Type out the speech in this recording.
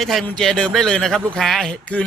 แทนกุญแจเดิมได้เลยนะครับ ลูกค้าคือ